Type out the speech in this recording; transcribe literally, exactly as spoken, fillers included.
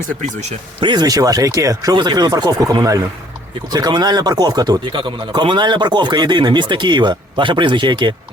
Прізвище. Прізвище ваше яке? Що ви закрили парковку комунальну? Яку Це комунальна парковка тут. Яка комунальна? Комунальна парковка єдина, міста Києва. Ваше прізвище яке?